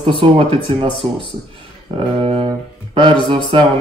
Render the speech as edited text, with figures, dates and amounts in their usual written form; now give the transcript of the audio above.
Застосовувати ці насоси. Перш за все, вони